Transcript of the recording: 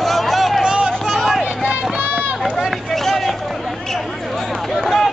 Get ready, get ready.